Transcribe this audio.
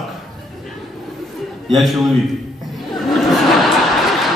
Я чоловік.